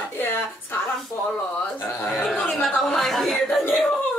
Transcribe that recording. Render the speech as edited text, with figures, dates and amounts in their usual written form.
Ya, sekarang polos. Tunggu 5 tahun lagi tanya.